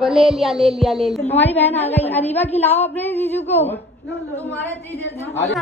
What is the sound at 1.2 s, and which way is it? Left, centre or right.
Speech, left.